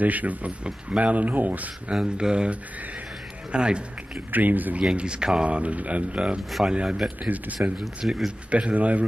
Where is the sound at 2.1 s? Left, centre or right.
Centre.